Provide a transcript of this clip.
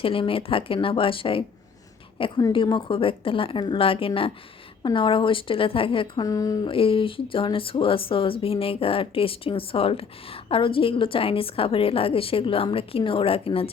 ছেলে মেয়ে থাকে না বাসায়, এখন ডিমও খুব একটা লাগে না, মানে ওরা হোস্টেলে থাকে। এখন এই ধরনের soya sauce, vinegar, tasting salt আরও যেগুলো চাইনিজ খাবারে লাগে সেগুলো আমরা কিনেও রাখি না।